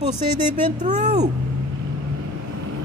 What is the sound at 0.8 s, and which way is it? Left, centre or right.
Speech, right.